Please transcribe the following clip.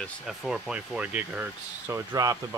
At 4.4 gigahertz, so it dropped about